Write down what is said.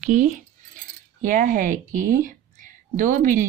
कि दो बिल्ली।